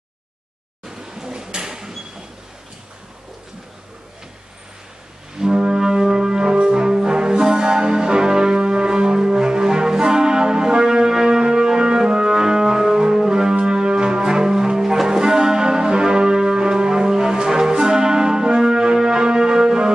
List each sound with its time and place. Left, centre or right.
0.8 s a sound: right
5.4 s brass instrument: right
15.0 s music: right